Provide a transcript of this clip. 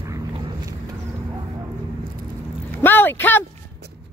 Molly, come.